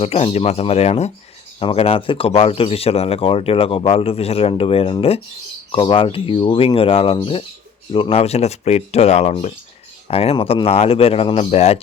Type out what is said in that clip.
തൊട്ട് 5 മാസം വരെയാണ്. നമുക്കതിനകത്ത് കൊബാൾട്ട് ഫിഷർ, നല്ല ക്വാളിറ്റിയുള്ള കൊബാൾട്ട് ഫിഷർ 2 പേരുണ്ട്. കൊബാൾട്ട് യൂവിങ് ഒരാളുണ്ട്. ലൂട്ട്നാവിസിന്റെ സ്പ്ലിറ്റ് ഒരാളുണ്ട്. അങ്ങനെ മൊത്തം 4 പേരടങ്ങുന്ന ബാച്ച്.